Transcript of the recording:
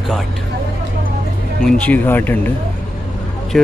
Ghat, Munshi ഘാട്ടുണ്ട്.